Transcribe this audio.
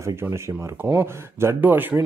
எஃபெக்டிவான விஷயமா இருக்கும். ஜட்டு அஸ்வின்.